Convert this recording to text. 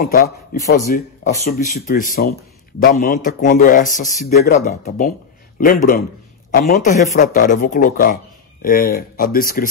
E fazer a substituição da manta quando essa se degradar, tá bom? Lembrando, a manta refratária, eu vou colocar a descrição.